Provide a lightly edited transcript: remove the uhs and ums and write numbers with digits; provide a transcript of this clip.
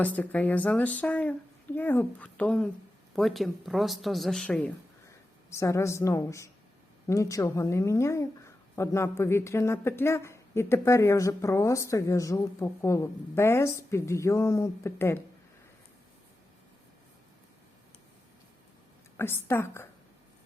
Хвостика я залишаю, я його потім просто зашию. Зараз знову ж нічого не міняю, одна повітряна петля, і тепер я вже просто в'яжу по колу, без підйому петель. Ось так.